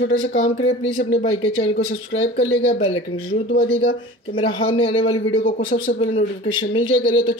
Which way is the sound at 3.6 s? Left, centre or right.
Left.